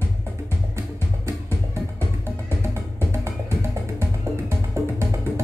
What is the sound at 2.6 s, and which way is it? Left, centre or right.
Music, right.